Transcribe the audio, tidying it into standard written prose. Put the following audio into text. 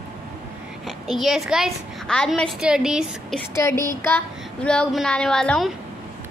Yes guys, आज मैं study का व्लॉग बनाने वाला हूँ।